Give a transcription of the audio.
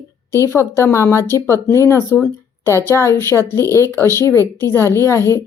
ती फक्त मामाची पत्नी नसून त्याच्या आयुष्यातली एक अशी व्यक्ती झाली आहे.